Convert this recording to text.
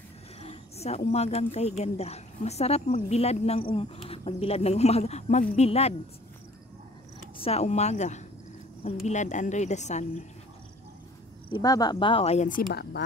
Sa umagang kay ganda. Masarap magbilad ng umaga, magbilad sa umaga. Magbilad under the sun. Diba, Baba? O, ayan si Baba.